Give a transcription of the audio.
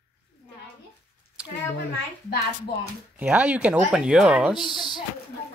No. Can I open mine? Bath bomb. Yeah, you can open yours.